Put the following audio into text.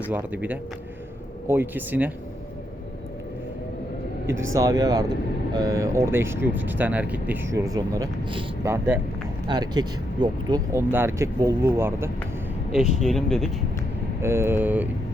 Vardı bir de. O ikisini İdris abiye verdim. Orada eşliyoruz. İki tane erkekle eşliyoruz onları. Ben de erkek yoktu. Onda erkek bolluğu vardı. Eşleyelim dedik.